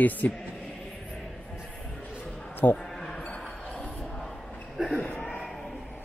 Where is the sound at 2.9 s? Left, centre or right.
Centre.